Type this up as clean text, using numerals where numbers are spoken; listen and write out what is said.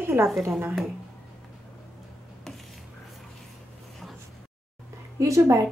हिलाते रहना है। ये जो बैटर